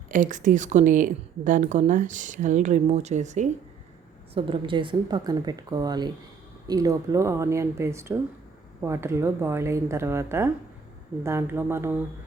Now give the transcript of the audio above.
Eggs తీసుకుని దానికి ఉన్న షెల్ రిమూవ్ చేసి శుభ్రం చేసి పక్కన పెట్టుకోవాలి. ఈ లోపల ఆనియన్ పేస్ట్ వాటర్లో బాయిల్ అయిన తర్వాత దాంట్లో మనం.